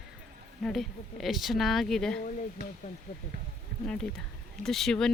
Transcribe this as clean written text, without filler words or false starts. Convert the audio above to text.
ನೋಡಿ, ಎಷ್ಟು ಚೆನ್ನಾಗಿದೆ ನೋಡಿ. ಇದು ಶಿವನ.